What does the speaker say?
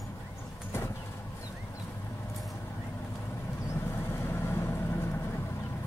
(no speech)